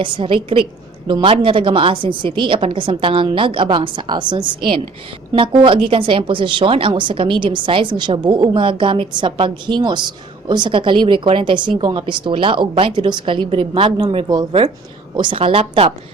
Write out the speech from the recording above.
Rikrik, lumad nga taga Maasin City apan kasamtangang nag-abang sa Alsons Inn. Nakuha gikan sa iyang posesyon ang usa ka medium size nga shabu ug mga gamit sa paghingos, usa ka kalibre 45 nga pistola ug 22 kalibre Magnum revolver, usa ka laptop.